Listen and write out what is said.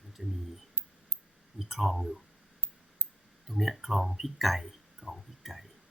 มันจะมี คลองอยู่ ตรงเนี้ยคลองพี่ไก่คลองพี่ไก่